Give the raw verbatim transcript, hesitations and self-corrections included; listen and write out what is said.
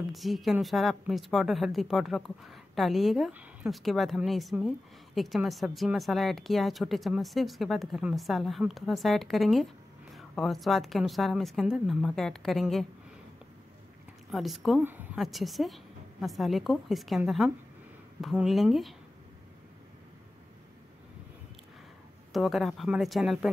सब्जी के अनुसार आप मिर्च पाउडर, हल्दी पाउडर को डालिएगा। उसके बाद हमने इसमें एक चम्मच सब्जी मसाला ऐड किया है छोटे चम्मच से। उसके बाद गरम मसाला हम थोड़ा सा ऐड करेंगे और स्वाद के अनुसार हम इसके अंदर नमक ऐड करेंगे और इसको अच्छे से मसाले को इसके अंदर हम भून लेंगे। तो अगर आप हमारे चैनल पर।